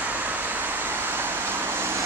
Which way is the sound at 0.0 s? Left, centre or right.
Right.